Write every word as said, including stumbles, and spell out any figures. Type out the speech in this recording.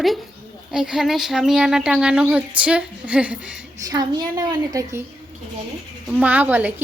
এখানে শামিয়ানা টাঙানো হচ্ছে। শামিয়ানা মানেটা কি? মা বলে কি?